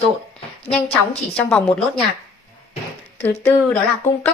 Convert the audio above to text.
Rộn, nhanh chóng chỉ trong vòng một nốt nhạc. Thứ tư đó là cung cấp.